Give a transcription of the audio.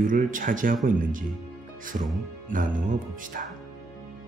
비율을 차지하고 있는지 서로 나누어 봅시다.